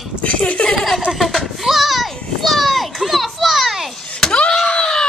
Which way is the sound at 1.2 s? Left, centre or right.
Centre.